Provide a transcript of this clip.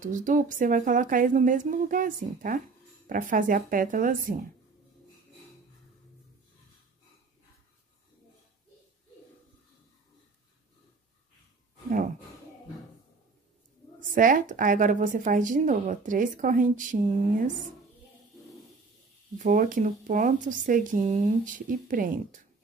Duplos, você vai colocar eles no mesmo lugarzinho, tá? Pra fazer a pétalazinha. Ó. Certo? Aí, agora, você faz de novo, ó, 3 correntinhas. Vou aqui no ponto seguinte e prendo.